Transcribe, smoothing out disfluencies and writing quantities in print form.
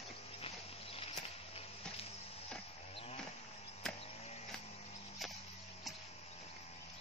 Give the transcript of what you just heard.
(no speech)